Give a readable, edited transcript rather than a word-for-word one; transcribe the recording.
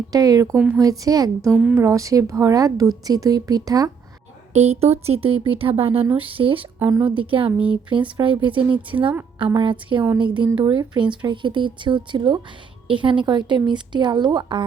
এটা এরকম হয়েছে, একদম রসে ভরা দুধ চিতই পিঠা। এই তো চিতই পিঠা বানানো শেষ। অন্যদিকে আমি ফ্রেঞ্চ ফ্রাই ভেজে নিচ্ছিলাম। আমার আজকে অনেক দিন ধরে ফ্রেঞ্চ ফ্রাই খেতে ইচ্ছে হচ্ছিল। এখানে কয়েকটা মিষ্টি আলু আর